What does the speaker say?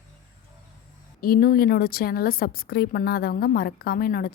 இன்னும் என்னோடய சேனலை சப்ஸ்கிரைப் பண்ணாதவங்க மறக்காமல் என்னோடய